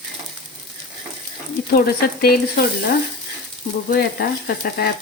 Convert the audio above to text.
मी थोडंसं तेल सोडलं, बघूया आता कसं काय.